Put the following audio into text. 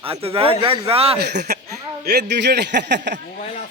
আচ্ছা, যাক যাক যা। এ 200 টাকা।